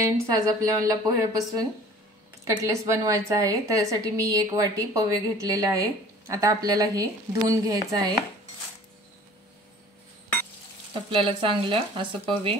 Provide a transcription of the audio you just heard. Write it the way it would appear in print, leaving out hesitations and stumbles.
Friends, आज आपल्याला पोह्यापासून Cutlass बनवायचं आहे. त्यासाठी मी एक वाटी पोहे घेतलेला आहे. आता आपल्याला हे धुवून घ्यायचं आहे. आपल्याला चांगलं असं पोहे.